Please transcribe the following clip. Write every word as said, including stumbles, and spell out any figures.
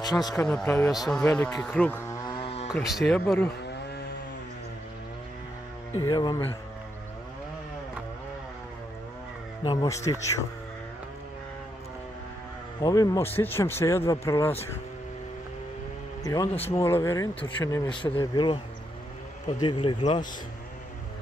Čanska, napravio sam veliki krug kroz Tijebaru i evo me na mostiću. Ovim mostićem se jedva prolazio. I onda smo u lavirintu, čini mi se da je bilo, podigli glas.